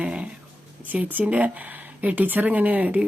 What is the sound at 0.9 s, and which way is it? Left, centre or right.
Speech, right.